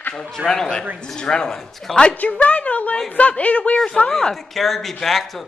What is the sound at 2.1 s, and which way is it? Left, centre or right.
A woman's voice, left.